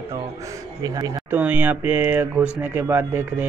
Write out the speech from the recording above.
तो यहाँ पे घुसने के बाद देख रहे।